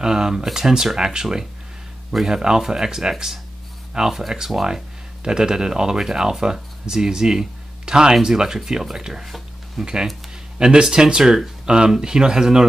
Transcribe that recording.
A tensor actually, where you have alpha xx, alpha xy, da da da da, all the way to alpha zz, times the electric field vector. Okay, and this tensor, he has a note.